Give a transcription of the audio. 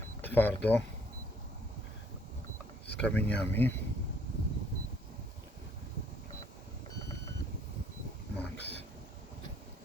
Twardo. Z kamieniami. Max.